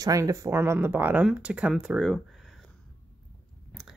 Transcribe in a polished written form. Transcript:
Trying to form on the bottom to come through.